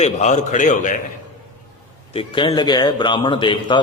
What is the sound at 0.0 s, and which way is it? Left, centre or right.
Speech, centre.